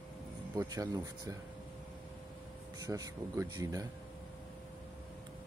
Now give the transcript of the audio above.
W Bocianówce przeszło godzinę.